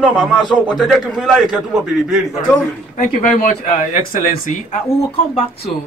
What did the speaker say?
Náà màá máa sọ ọ̀pọ̀ tẹ́jẹ́ kí n fún yín láyè kẹ́ túbọ̀ béèrè béèrè. Thank you very much, Excellency. We will come back to